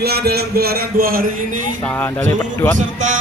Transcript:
Dalam gelaran 2 hari ini Sandale pedhot. Peserta.